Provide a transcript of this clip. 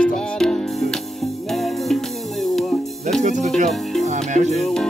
Let's go to the job. Man.